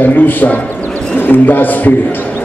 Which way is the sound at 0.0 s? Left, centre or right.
Left.